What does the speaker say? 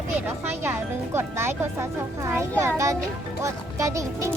ปิดแล้วค่ะอย่าลืมกดไลค์กด subscribe กดกระดิ่งติ้ง。